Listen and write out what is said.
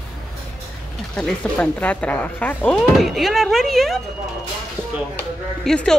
Está listo para entrar a trabajar. Oh, you're not ready yet? You're still.